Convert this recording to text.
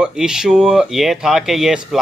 Issue ये था कि ये।